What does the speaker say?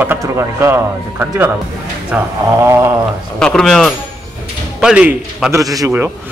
딱 들어가니까 이제 간지가 나거든요. 자, 그러면 빨리 만들어 주시고요.